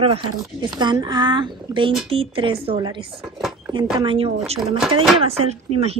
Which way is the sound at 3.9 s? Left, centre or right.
Centre.